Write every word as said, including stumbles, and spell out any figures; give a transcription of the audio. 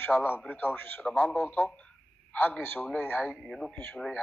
Insha Allahu berito hawshiisu dhammaan doonto, xaqiisa uu leeyahay iyo dhulkiisu leeyahay.